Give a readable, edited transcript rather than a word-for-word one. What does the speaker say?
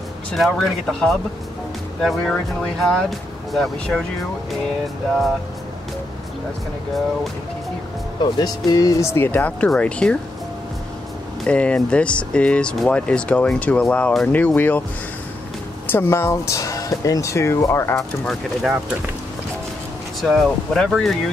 So now we're gonna get the hub that we originally had, that we showed you, and that's gonna go into here. So this is the adapter right here, and this is what is going to allow our new wheel to mount into our aftermarket adapter. So whatever you're using.